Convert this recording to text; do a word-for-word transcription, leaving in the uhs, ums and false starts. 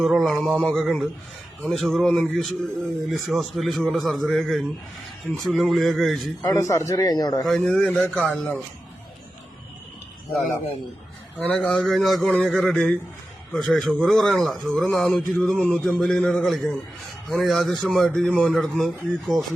ഷുഗറുള്ളതാണ്, മാമാക്കൊക്കെ ഉണ്ട്. അങ്ങനെ ഷുഗർ വന്ന് എനിക്ക് ഷു- ലിസി ഹോസ്പിറ്റലിൽ ഷുഗറിന്റെ സർജറി ഒക്കെ കഴിഞ്ഞു, ഇൻസുലിൻ ഗുളികയൊക്കെ കഴിച്ച്. അവിടെ സർജറി കഴിഞ്ഞ അവിടെ? കഴിഞ്ഞത് എൻ്റെ കാലിലാണ്. അങ്ങനെ അത് കഴിഞ്ഞ് അതൊക്കെ ഉണങ്ങിയൊക്കെ റെഡിയായി. പക്ഷേ ഷുഗർ കുറയണില്ല. ഷുഗർ നാനൂറ്റി ഇരുപത് മുന്നൂറ്റി അമ്പതിൽ ഇങ്ങനെ കളിക്കുകയാണ്. അങ്ങനെ യാദൃശ്യമായിട്ട് ഈ മോൻ്റെ അടുത്ത് നിന്ന് ഈ കോഫി.